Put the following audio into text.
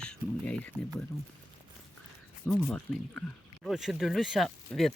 Ну, я їх не беру. Ну, гарненько. Коротше, дивлюся, ветки.